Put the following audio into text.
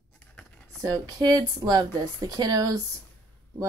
So kids love this. The kiddos love